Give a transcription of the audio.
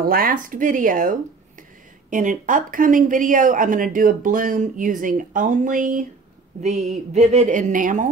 Last video. In an upcoming video, I'm going to do a bloom using only the Vivid Enamel.